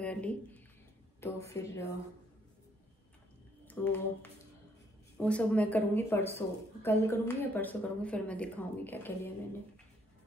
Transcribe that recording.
ली, तो फिर वो सब मैं करूँगी परसों, कल करूँगी या परसों करूँगी, फिर मैं दिखाऊँगी क्या क्या लिया मैंने।